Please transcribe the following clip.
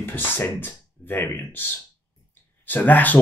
Percent variance. So that's